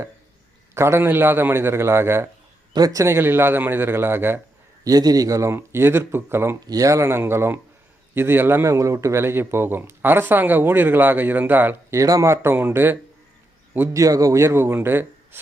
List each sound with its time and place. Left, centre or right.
0.7 s speech: right
2.7 s speech: right
3.1 s speech: right
4.8 s speech: right
6.7 s speech: right
11.9 s speech: right
13.9 s speech: right